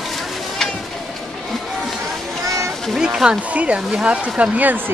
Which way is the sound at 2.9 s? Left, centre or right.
Centre.